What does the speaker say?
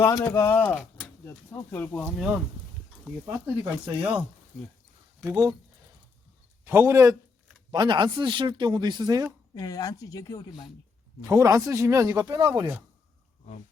그 안에가 이제 트렁크 열고 하면 이게 배터리가 있어요. 네. 그리고 겨울에 많이 안 쓰실 경우도 있으세요? 예, 안 쓰죠, 겨울에 많이. 겨울 안 쓰시면 이거 빼놔버려. 아.